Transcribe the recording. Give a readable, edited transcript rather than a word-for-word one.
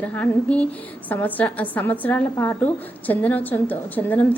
విగ్రహాన్ని సంవత్సరాల పాటు చందనంతో.